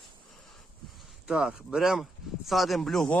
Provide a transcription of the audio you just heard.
Так, беремо, садимо Blue.